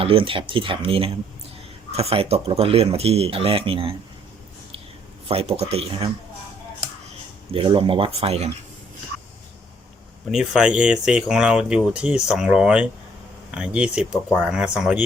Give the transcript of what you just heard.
เลื่อนแท็บที่แท็บนี้นะครับ ถ้าไฟตกเราก็เลื่อนมาที่อันแรกนี่นะ ไฟปกตินะครับ เดี๋ยวเราลองมาวัดไฟกัน วันนี้ไฟ AC ของเราอยู่ที่ 220 กว่าๆนะครับ